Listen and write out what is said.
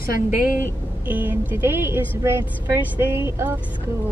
Sunday, and today is Brent's first day of school.